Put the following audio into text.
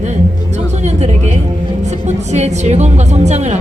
청소년들에게 스포츠의 즐거움과 성장을.